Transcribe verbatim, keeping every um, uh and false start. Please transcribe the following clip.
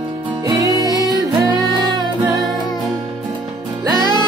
In heaven, let